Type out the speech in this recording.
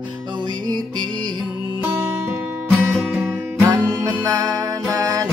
Awitin. Na na na na.